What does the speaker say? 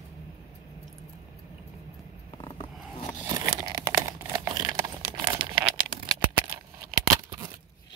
(no speech)